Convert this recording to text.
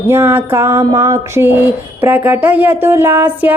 Kamakshi प्रकटयतु लास्य।